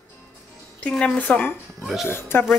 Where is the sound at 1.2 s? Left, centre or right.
Left.